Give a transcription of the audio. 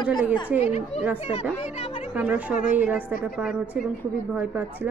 মজা লেগেছে এই রাস্তাটা। আমরা সবাই এই রাস্তাটা পার হচ্ছে এবং খুবই ভয় পাচ্ছিলাম।